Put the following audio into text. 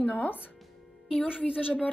Nos. I już widzę, że bardzo